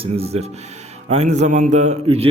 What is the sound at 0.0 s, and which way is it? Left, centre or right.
A man's voice, right.